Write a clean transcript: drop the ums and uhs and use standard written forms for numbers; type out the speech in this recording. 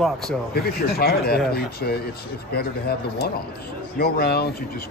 So maybe if you're tired athletes, it's better to have the one-offs. No rounds, you just